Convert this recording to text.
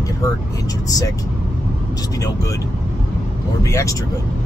Get hurt, injured, sick, just be no good, or be extra good.